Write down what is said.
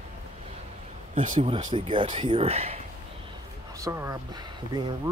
Let's see what else they got here. Sorry, I'm being rude.